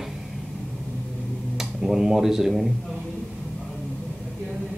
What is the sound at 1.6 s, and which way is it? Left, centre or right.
Speech, centre.